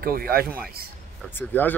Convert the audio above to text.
Que eu viajo mais. É o que você viaja.